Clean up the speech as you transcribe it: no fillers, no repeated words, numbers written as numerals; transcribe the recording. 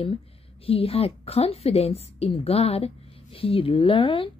He had confidence in God. He learned.